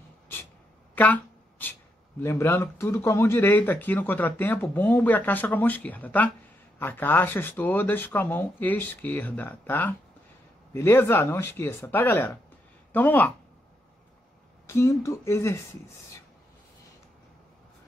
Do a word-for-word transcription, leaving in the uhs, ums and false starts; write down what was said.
T, K, T. Lembrando, tudo com a mão direita aqui no contratempo, bumbo e a caixa com a mão esquerda, tá? A caixas todas com a mão esquerda, tá? Beleza? Não esqueça, tá, galera? Então vamos lá. Quinto exercício.